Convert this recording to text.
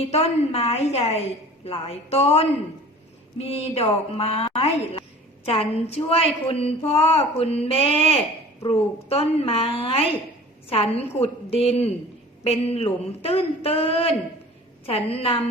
ต้นไม้ใหญ่หลายต้น มีดอกไม้ ฉันช่วยคุณพ่อคุณแม่ปลูกต้นไม้ ฉันขุดดินเป็นหลุมตื้นๆ ฉันนำ